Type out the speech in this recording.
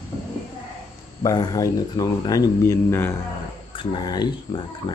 បាទហើយនៅក្នុងនោះដែរខ្ញុំមានខ្នាយបាទខ្នាយ។